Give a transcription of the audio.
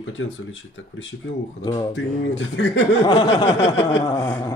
Импотенцию лечить, так прищепил ухо, Да. Ты где-то.